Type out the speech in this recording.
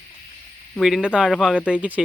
വീടിന്റെ താഴെ ഭാഗത്തേക്ക്.